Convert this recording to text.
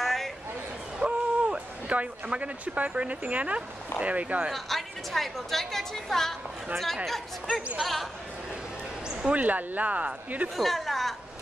Oh, going. Am I going to trip over anything, Anna? There we go. No, I need a table. Don't go too far. Okay. Don't go too far. Ooh la la, beautiful. Ooh la la.